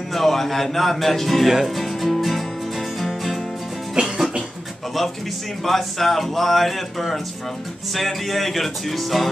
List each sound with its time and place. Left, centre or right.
0.1 s speech: centre
3.0 s music: centre
4.0 s music: right
5.6 s speech: centre